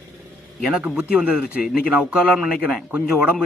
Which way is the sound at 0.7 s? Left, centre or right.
Centre.